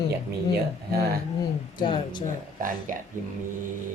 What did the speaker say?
อียดมีเยอะใช่ไหม อืมใช่ใช่ การแกะพิมพ์มี